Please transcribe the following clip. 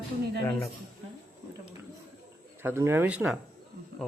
রান্না। ছাতু নিরামিষ না?